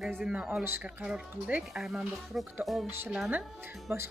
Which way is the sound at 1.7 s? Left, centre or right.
Centre.